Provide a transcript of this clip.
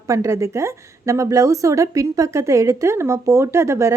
பண்ணுறதுக்கு நம்ம ப்ளவுஸோட பின்பக்கத்தை எடுத்து நம்ம போட்டு அதை